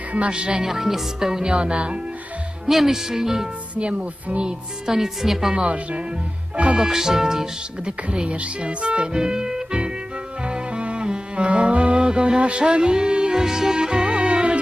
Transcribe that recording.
Marzeniach niespełniona. Nie myśl nic, nie mów nic, to nic nie pomoże. Kogo krzywdzisz, gdy kryjesz się z tym? Kogo nasza miłość obchodzi?